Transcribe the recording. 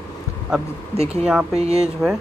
अब देखिए यहाँ पे ये जो है।